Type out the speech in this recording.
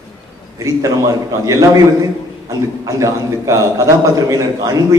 வெறித்தனமா இருக்கட்டும், அது எல்லாமே வந்து அந்த அந்த அந்த கதாபாத்திரம் மேல இருக்க அன்பு.